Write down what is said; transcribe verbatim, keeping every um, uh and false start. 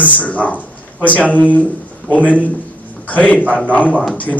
持啊。我想我们可以把暖网推。